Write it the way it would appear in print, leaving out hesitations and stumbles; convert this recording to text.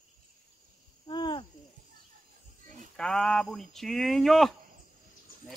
Ah, Deus. Vem cá, bonitinho. Não é